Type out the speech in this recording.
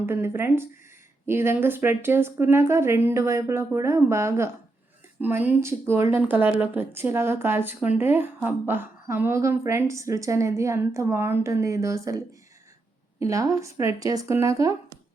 బాగుంటుంది ఫ్రెండ్స్. ఈ విధంగా స్ప్రెడ్ చేసుకున్నాక రెండు వైపులా కూడా బాగా మంచి గోల్డెన్ కలర్లోకి వచ్చేలాగా కాల్చుకుంటే అబ్బా అమోఘం ఫ్రెండ్స్, రుచి అనేది అంత బాగుంటుంది ఈ దోశలు. ఇలా స్ప్రెడ్ చేసుకున్నాక.